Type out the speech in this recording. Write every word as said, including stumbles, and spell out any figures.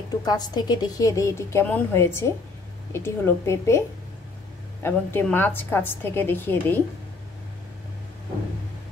একটু কাছ থেকে দেখিয়ে দিই এটি কেমন হয়েছে। এটি হলো পেঁপে এবং একটি মাছ কাছ থেকে দেখিয়ে দিই।